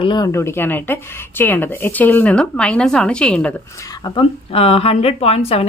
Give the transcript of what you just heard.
കണ്ടുപിടിക്കാനായിട്ട് ചെയ്യേണ്ടത്. HIയിൽ നിന്നും മൈനസ് ആണ് ചെയ്യേണ്ടത്. അപ്പം 100.7.